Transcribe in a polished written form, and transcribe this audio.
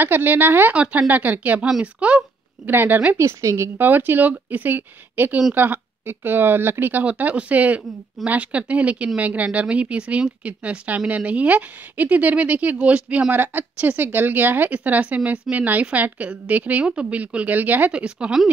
कर लेना है और ठंडा करके अब हम इसको ग्राइंडर में पीस लेंगे। बावर्ची लोग इसे एक उनका एक लकड़ी का होता है उससे मैश करते हैं, लेकिन मैं ग्राइंडर में ही पीस रही हूँ क्योंकि इतना स्टैमिना नहीं है। इतनी देर में देखिए गोश्त भी हमारा अच्छे से गल गया है। इस तरह से मैं इसमें नाइफ ऐड देख रही हूँ तो बिल्कुल गल गया है। तो इसको हम